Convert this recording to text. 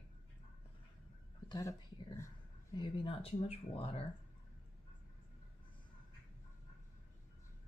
Put that up here. Maybe not too much water.